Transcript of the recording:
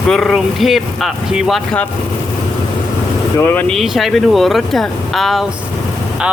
กรุงเทพอภิวัฒน์ครับ โดยวันนี้ใช้เป็นหัวรถจาก